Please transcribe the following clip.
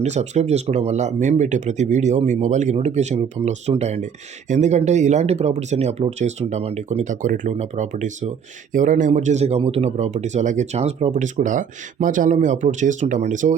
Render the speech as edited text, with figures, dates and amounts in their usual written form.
Subscribe చేసుకోవడం వల్ల మేము పెట్టే ప్రతి వీడియో మీ మొబైల్కి నోటిఫికేషన్ రూపంలో వస్తుంటాయండి. ఎందుకంటే ఇలాంటి ప్రాపర్టీస్ అన్ని అప్లోడ్ చేస్తుంటామండి. కొన్ని తక్కువ రేట్లో ఉన్న ప్రాపర్టీస్, ఎవరైనా ఎమర్జెన్సీకి అమ్ముతున్న ప్రాపర్టీస్, అలాగే ఛాన్స్ ప్రాపర్టీస్ కూడా మా ఛానల్లో మేము అప్లోడ్ చేస్తుంటామండి. సో